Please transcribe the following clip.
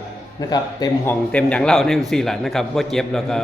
นะครับ เต็มห้องเต็มหยังเล่าเนี่ยจังซี่ล่ะนะครับบ่เจ็บแล้วก็